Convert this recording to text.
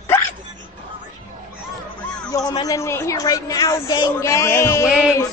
Yo, I'm ending it here right now, gang, gang. Gang, gang.